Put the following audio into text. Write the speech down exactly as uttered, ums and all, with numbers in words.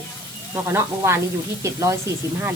เนาะค่ะเนาะเมื่อวานนี้อยู่ที่ เจ็ดร้อยสี่สิบห้า